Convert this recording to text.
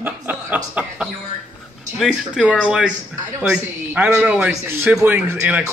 These two are like, I don't know, like siblings in a